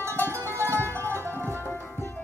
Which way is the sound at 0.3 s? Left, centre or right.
Right.